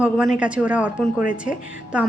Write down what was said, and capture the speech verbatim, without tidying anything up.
ভগবানের কাছে ওরা অর্পণ করেছে। তো।